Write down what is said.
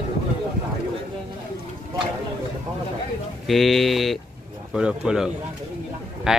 Ki bolo-bolo.